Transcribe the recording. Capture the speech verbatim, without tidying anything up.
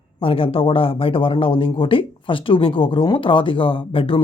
మనకంతా కూడా బయట వరండా ఉంది ఇంకోటి. ఫస్ట్ మీకు ఒక రూము, తర్వాత ఇక బెడ్రూమ్.